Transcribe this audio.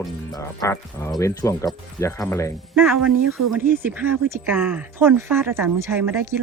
นพาดเว้นช่วงกับยาฆ่าแมลง หน้าวันนี้คือวันที่ 15 พฤศจิกาพ่นฟาดอาจารย์มนชัยมาได้กี่